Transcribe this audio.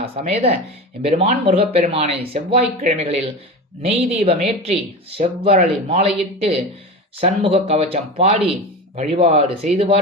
சமேத எம்பெருமான் முருகப்பெருமானை செவ்வாய்க்கிழமைகளில் நெய் தீபமேற்றி செவ்வரளி மாலையிட்டு சண்முக கவச்சம் பாடி வழிபாடு செய்து.